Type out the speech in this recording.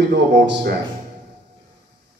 We know about SWAN?